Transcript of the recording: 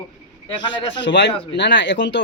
এখানে রেশন দিতে আসবে। সবাই না না, এখন তো।